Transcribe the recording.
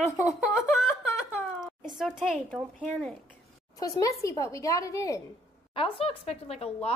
It's okay, don't panic. It was messy, but we got it in. I also expected like a lot.